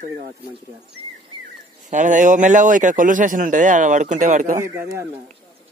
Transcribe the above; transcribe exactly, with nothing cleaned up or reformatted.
కావచ్చు మంచిగా. సరే, ఓ మెల్లగా ఇక్కడ కొల్లూరు స్టేషన్ ఉంటుంది, అక్కడ పడుకుంటే పడుకో. గదే అన్న.